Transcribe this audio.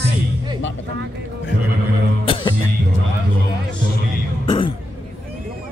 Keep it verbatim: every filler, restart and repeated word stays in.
Bueno, bueno, sí, probando sonido.